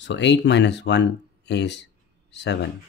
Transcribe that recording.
So 8 minus 1 is 7.